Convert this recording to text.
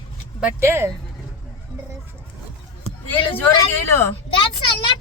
ಬಟ್ಟೆ ಹೇಳು, ಜೋರಾಗಿ ಹೇಳು. ಡ್ರೆಸ್ ಎಲ್ಲ.